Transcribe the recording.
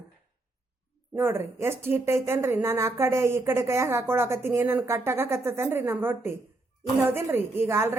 ನೋಡ್ರಿ ಎಷ್ಟು ಹಿಟ್ಟು ಐತೇನ್ರಿ. ನಾನು ಆ ಕಡೆ ಈ ಕಡೆ ಕೈಯಾಗ ಹಾಕೊಳಕತ್ತೀನಿ, ಏನನ್ ಕಟ್ಟಾಕತ್ತೇನ್ರಿ ನಮ್ಮ ರೊಟ್ಟಿ? ಇಲ್ಲ, ಹೌದಿಲ್ರಿ? ಈಗ ಆಲ್ರೆಡಿ.